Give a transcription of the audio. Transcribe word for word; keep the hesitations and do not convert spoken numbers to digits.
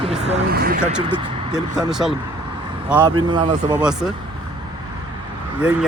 Biz sizi kaçırdık. Gelip tanışalım. Abinin anası babası. Yenge.